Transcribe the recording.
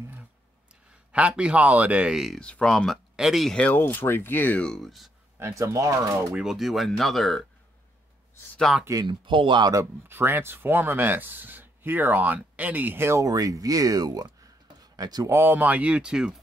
Happy holidays from Eddie Hill's Reviews. And tomorrow we will do another stocking pull-out of Transformimus here on Eddie Hill Review. And to all my YouTube